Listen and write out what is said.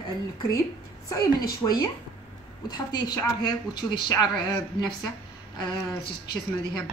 الكريم تسوي منه شوية وتحطيه في شعرها وتشوفي الشعر بنفسه، شو اسمه ذي.